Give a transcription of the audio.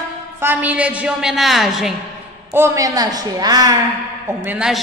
Família de homenagem. Homenagear, homenagear.